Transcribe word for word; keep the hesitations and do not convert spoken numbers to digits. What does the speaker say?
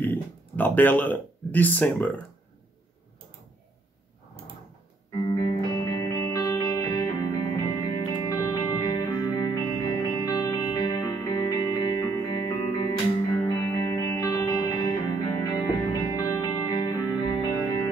Da bela December.